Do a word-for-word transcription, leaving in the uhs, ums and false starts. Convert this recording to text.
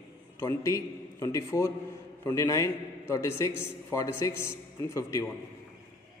twenty, twenty-four, twenty-nine, thirty-six, forty-six and fifty-one.